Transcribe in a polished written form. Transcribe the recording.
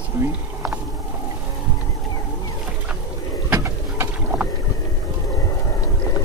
Wi.